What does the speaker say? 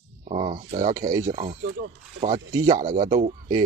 啊，大家看一下啊，把底下那个都。